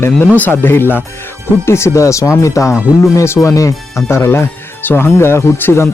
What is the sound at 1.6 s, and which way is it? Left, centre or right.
Speech, left.